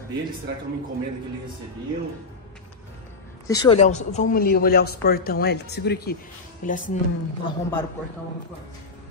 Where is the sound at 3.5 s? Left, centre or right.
Centre.